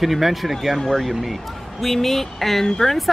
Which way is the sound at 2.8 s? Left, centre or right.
Left.